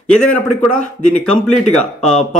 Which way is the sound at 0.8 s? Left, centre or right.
Left.